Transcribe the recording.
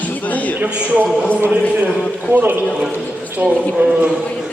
Якщо говорити коротко, то